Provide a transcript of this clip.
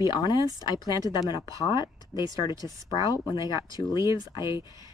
Be honest, I planted them in a pot. They started to sprout. When they got two leaves, I